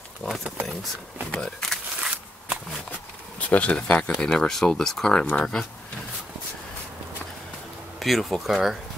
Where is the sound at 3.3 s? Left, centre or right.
Left; by 5.2 s centre.